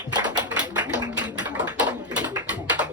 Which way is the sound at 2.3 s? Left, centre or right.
Centre.